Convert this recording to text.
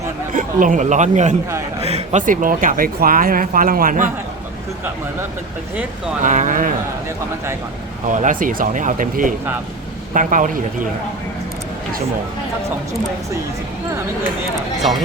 ลงเหมือนร้อนเงิน ใช่ครับ เพราะ10 โลกะไปคว้าใช่ไหมคว้ารางวัลนะ ไม่คือกะเหมือนว่าไป test ก่อน เรียกความมั่นใจก่อน อ๋อแล้ว42นี่เอาเต็มที่ ครับ ตั้งเป้าที่กี่นาทีครับกี่ชั่วโมง สัก2 ชั่วโมง 45ไม่เกินนี้ครับ 2